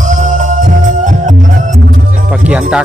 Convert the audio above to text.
Bagian.